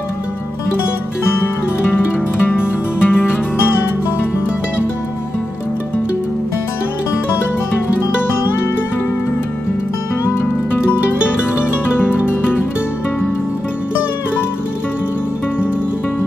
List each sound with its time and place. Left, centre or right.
1.3 s music: left
10.2 s music: left